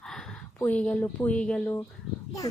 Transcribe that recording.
পড়ে গেল, পড়ে গেল।